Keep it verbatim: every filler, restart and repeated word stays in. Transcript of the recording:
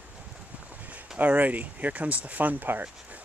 Alrighty, here comes the fun part.